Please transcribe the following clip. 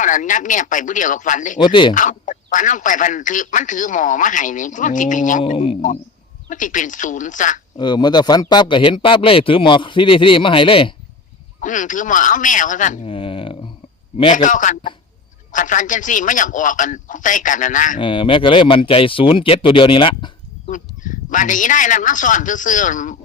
นั่นงับเงียบไปผู้เดียวกับฝันเด้ โอ้ติ เอาฝันลงไปมันถือหมอมาให้นี่มันสิเป็นหยัง โอ้ มันสิเป็นศูนย์ซะ เออมันจะฝันปั๊บก็เห็นปั๊บเลย ถือหมอกซีรีส์ซีรีมาให้เลย อืมถือหมอเอาแม่ว่าซั่น เออแม่ก็ แต่เก่ากันคันฝันจังซี่มันอยากออกกันใส่กันน่ะนะ เออแม่ก็เลยมั่นใจ07ตัวเดียวนี่ละ บาดนี้อีได้นั่นมาซ่อนซื่อๆ